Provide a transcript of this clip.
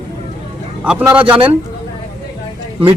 আপনারা জানেন।